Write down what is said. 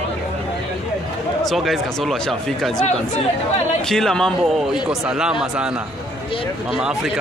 So guys, Kasolo ashafika, as you can see. Kila mambo iko salama sana. Mama Africa.